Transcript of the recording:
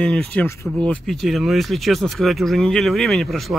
С тем, что было в Питере. Но, если честно сказать, уже неделя времени прошла.